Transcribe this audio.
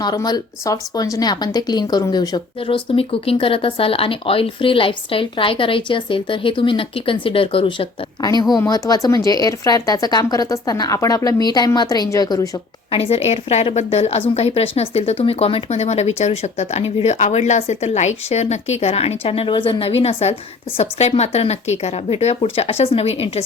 Normal soft स्पंजने आपण ते clean करून घेऊ शकतो. जर रोज तुम्ही कुकिंग करत असाल आणि oil free lifestyle try करायची असेल तर हे तुम्ही नक्की कन्सिडर करू शकता. आणि हो, महत्त्वाचं म्हणजे एअर फ्रायर त्याचं काम करत असताना आपण आपला मी टाईम मात्र एन्जॉय करू शकतो. आणि जर एअर फ्रायरबद्दल अजून काही प्रश्न असतील तर तुम्ही कॉमेंटमध्ये मला विचारू शकतात. आणि व्हिडिओ आवडला असेल तर लाईक, शेअर नक्की करा आणि चॅनलवर जर नवीन असाल तर सबस्क्राईब मात्र नक्की करा. भेटूया पुढच्या अशाच नवीन इंटरेस्टिंग.